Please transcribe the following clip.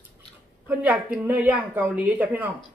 เพิ่นอยากกินเนื้อย่างเกาหลีจ้ะพี่น้อง